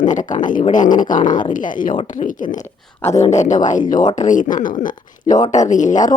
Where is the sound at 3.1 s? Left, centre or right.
Left.